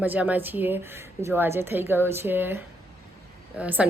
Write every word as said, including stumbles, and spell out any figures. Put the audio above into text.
મજામાં છીએ. જો આજે થઈ ગયો છે.